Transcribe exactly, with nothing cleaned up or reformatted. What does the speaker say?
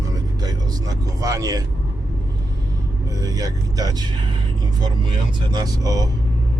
Mamy tutaj oznakowanie, jak widać, informujące nas o